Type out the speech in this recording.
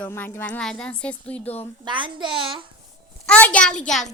Merdivenlerden ses duydum. Ben de. Aa, geldi geldi.